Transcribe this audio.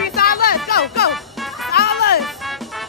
It's all us. Go, go. It's all us.